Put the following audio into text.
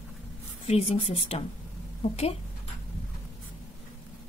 Freezing system. Okay.